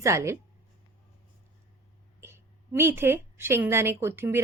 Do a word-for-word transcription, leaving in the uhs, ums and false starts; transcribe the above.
चालेल. मी इथे शेंगदाणे, कोथिंबीर.